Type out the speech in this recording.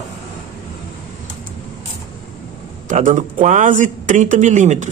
Tá dando quase 30 milímetros.